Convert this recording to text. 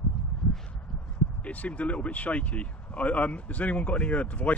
It seemed a little bit shaky. Has anyone got any device?